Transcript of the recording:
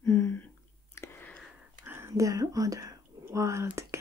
Mm. There are other wild.